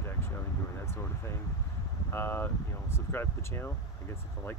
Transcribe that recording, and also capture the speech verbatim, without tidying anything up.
Jack Show, enjoy that sort of thing. Uh, you know, subscribe to the channel. I guess hit the like.